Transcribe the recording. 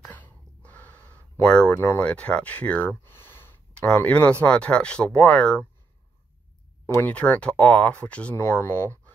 Wire would normally attach here. Even though it's not attached to the wire, when you turn it to off, which is normal,